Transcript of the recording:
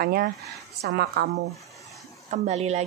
Sama kamu kembali lagi.